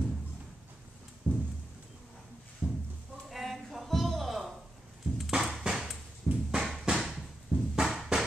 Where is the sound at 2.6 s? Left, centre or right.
Centre.